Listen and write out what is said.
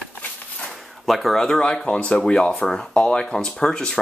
Like our other icons that we offer, all icons purchased from